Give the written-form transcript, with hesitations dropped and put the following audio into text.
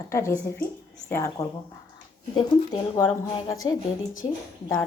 একটা recipe share করব। দেখুন, তেল গরম হয়ে গেছে, দিয়ে দিচ্ছি।